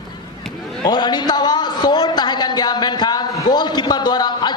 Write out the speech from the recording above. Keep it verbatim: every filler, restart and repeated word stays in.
और अनीतावा शॉट ताहे कान गया मेनखान गोलकीपर द्वारा।